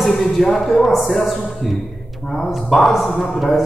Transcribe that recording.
Imediato é o acesso aqui às bases naturais.